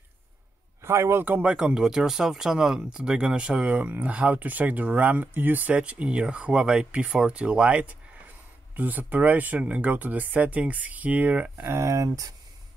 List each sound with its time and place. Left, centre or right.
0.8 s speech: right
1.4 s speech: centre
11.5 s speech: right